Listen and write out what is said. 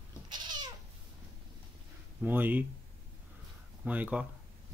もういい？もういいか？